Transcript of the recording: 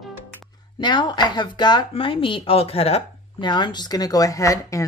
Now I have got my meat all cut up. Now I'm just gonna go ahead and